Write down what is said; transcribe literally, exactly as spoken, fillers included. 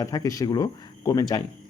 থাকে সেগুলো কমে যায়।